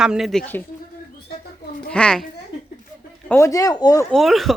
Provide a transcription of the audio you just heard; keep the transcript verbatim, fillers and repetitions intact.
সামনে দেখি। হ্যাঁ, ও যে ও ওর।